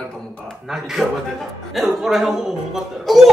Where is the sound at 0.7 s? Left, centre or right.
Centre.